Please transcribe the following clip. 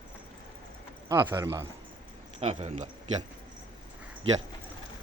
Aferin abi. Aferin da. Gel. Gel.